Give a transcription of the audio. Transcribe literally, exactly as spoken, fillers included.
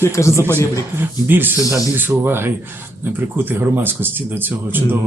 Як кажуть, за поребрик. Більше, да, більше уваги прикути громадськості до цього чудового.